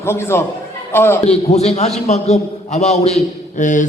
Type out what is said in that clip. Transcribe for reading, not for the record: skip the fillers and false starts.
거기서 고생하신 만큼 아마 우리.